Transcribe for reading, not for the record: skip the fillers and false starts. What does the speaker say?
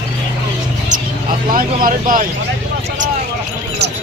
আসসালামু আলাইকুম আরিফ ভাই।